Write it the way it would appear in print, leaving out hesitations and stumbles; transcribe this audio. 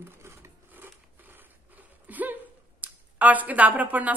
Acho que dá pra pôr na